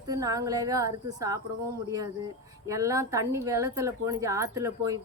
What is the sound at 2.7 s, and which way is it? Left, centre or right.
Speech, centre.